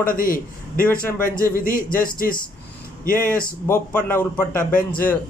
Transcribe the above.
കോടതി division bench വിധി. Justice AS Bopanna ഉൾപ്പെട്ട ബെഞ്ച്.